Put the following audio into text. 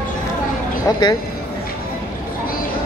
Okay.